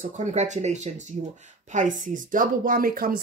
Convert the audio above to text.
So congratulations, you Pisces. Double whammy comes.